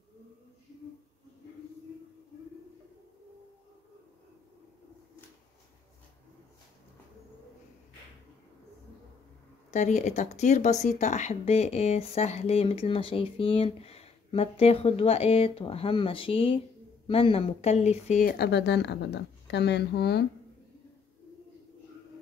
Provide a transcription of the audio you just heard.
طريقتها كتير بسيطة أحبائي، سهلة مثل ما شايفين، ما بتاخد وقت، وأهم شي منا مكلفة أبدا أبدا. كمان هون.